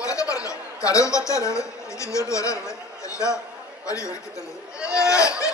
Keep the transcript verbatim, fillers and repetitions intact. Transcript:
ഉറക്കെ പറഞ്ഞോ. കടവും പച്ചാനാണ് എനിക്ക് ഇങ്ങോട്ട് വരാനുള്ള എല്ലാ വഴി ഒരുക്കി തന്നത്.